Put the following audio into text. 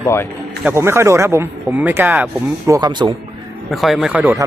บ่อย แต่ผมไม่ค่อยโดดครับผมไม่กล้า ผมกลัวความสูง ไม่ค่อยโดดเท่า